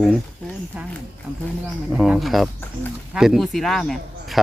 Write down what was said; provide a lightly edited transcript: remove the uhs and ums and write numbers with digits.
ง พูนทางอำเภอเมืองแม่ อ๋อครับ ทางภูศิลาแม่